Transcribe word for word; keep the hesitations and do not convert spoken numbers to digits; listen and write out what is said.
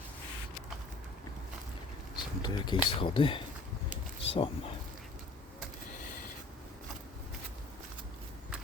Są tu jakieś schody? Są.